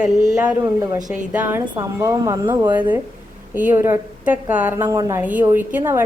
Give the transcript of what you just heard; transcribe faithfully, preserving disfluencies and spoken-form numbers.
എല്ലാവരും ഉണ്ട്. പക്ഷേ ഇതാണ് സംഭവം വന്നു പോയത് ഈ ഒരൊറ്റ കാരണം കൊണ്ടാണ്. ഈ ഒഴിക്കുന്ന വെള്ളം.